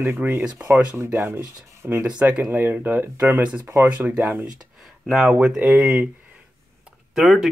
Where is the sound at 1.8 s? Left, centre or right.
Right.